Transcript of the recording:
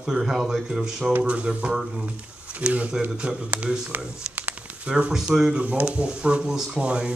Clear how they could have shouldered their burden even if they had attempted to do so. Their pursuit of multiple frivolous claims.